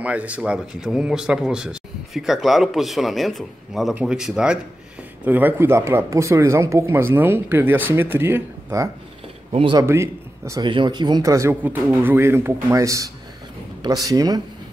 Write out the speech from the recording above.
Mais esse lado aqui, então vou mostrar para vocês. Fica claro o posicionamento, lado da convexidade. Então ele vai cuidar para posteriorizar um pouco, mas não perder a simetria, tá? Vamos abrir essa região aqui, vamos trazer o joelho um pouco mais para cima.